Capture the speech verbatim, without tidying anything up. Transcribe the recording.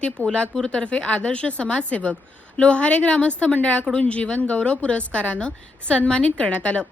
पोलादपूरतर्फे आदर्श समाजसेवक लोहारे ग्रामस्थ मंडळाकडून जीवन गौरव पुरस्कारानं सन्मानित करण्यात आलं.